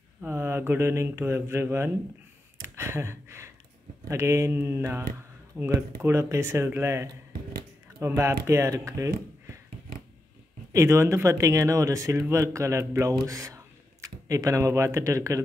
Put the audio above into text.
Good evening to everyone. Again உங்கள் கூட பேசுகிறதுல ரொம்ப ஹாப்பியாக இருக்குது. இது வந்து பார்த்திங்கன்னா ஒரு silver colour blouse. இப்போ நம்ம பார்த்துட்டு இருக்கிறது.